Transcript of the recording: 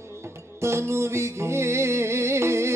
ತನುವಿಗೆ.